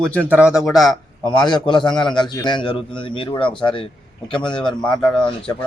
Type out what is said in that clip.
వచ్చిన తర్వాత కూడా మా మాదిగ కుల సంఘాలను కలిసి నిర్ణయం జరుగుతుంది. మీరు కూడా ఒకసారి ముఖ్యమంత్రి వారు మాట్లాడాలని చెప్పడం.